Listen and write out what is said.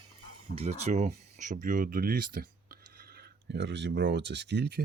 Для цього, щоб його долізти, я розібрав оце скільки.